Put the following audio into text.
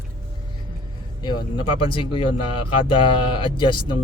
Yun, napapansin ko yon na kada adjust ng